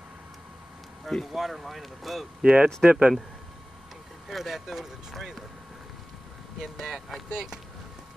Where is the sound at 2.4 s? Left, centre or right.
Centre.